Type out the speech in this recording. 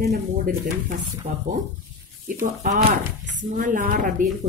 என்னென்ன மோடு இருக்குன்னு ஃபர்ஸ்ட் பார்ப்போம். இப்போ R, small R அப்படின்னு.